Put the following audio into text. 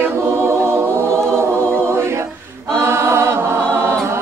Алілуя.